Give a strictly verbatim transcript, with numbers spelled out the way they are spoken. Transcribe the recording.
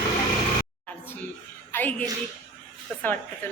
आमची आई गेली, कसं वाटतं तुला?